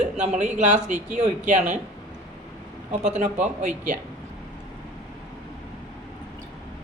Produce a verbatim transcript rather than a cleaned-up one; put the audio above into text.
നമ്മൾ ഈ ഗ്ലാസ്സിലേക്ക് ഒഴിക്കുകയാണ്. ഒപ്പത്തിനൊപ്പം ഒഴിക്കുക.